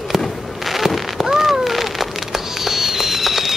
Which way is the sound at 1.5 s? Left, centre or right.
Centre.